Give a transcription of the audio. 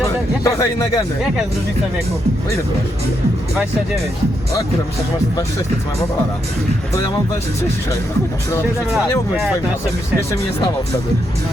Trochę inne geny. Jaka jest różnica wieku? No ile ty masz? 29. O kurwa, myślę, że masz 26, to jest moja Barbara. No to ja mam 36, no chuj tam 7 lat. 7 lat. Nie mógłbym być twoim Nie, to jeszcze tatą. byś nie Jeszcze mi nie stawał wtedy.